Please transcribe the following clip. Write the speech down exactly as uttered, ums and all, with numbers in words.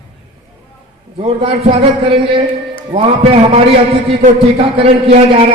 जोरदार स्वागत करेंगे। वहां पे हमारी अतिथि को टीकाकरण किया जा रहा है।